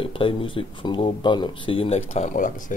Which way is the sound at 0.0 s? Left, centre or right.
Left.